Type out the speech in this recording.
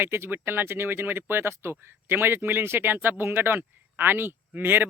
माहितीच विठ्ठलाच्या नियोजनमध्ये पळत असतो. ते म्हणजेच मिलिंद शेट यांचा भुंगाडॉन आणि मेहर.